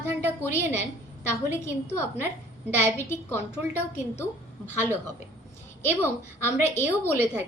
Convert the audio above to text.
সমাধানটা করিয়ে নেন, তাহলে কিন্তু আপনার ডায়াবেটিক কন্ট্রোলটাও কিন্তু ভালো হবে। এবং আমরা এও বলে থাকি।